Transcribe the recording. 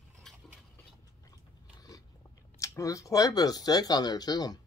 There's quite a bit of steak on there too.